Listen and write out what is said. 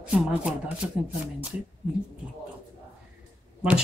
Ma guardate attentamente il tutto.